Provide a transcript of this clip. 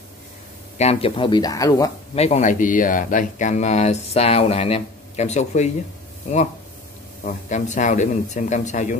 Cam chụp hơi bị đã luôn á. Mấy con này thì đây cam sao nè anh em, cam selfie chứ đúng không? Rồi cam sao để mình xem cam sao chỗ.